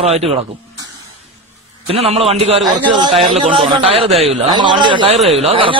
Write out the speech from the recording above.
ആയിട്ട് കിടക്കും. പിന്നെ നമ്മൾ വണ്ടിക്കാർ കുറച്ച് ടയറിൽ കൊണ്ടുപോകണം. ടയർ തേയില്ല, നമ്മളെ വണ്ടിയുടെ ടയർ തേയില്ല. അത്.